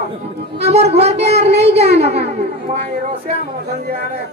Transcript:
ଆମର୍ ଘରକେ ଆର୍ ନାଇଁ ଯାଏନ କାଁ? ମାଇ ରସିଆ ମନସନ୍ ଯେ ଆଡ଼େ।